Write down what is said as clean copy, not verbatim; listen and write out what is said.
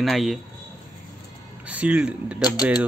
लेना ये सील्ड डब्बे है।